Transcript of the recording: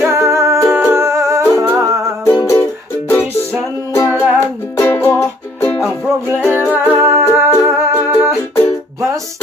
Bisan walang tuo ang problema. Basta.